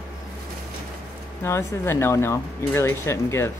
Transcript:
No, this is a no-no. You really shouldn't give.